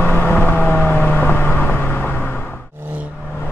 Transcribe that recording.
(no speech)